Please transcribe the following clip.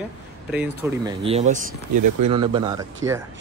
Train थोड़ी महंगी है बस। ये देखो इन्होंने बना रखी है।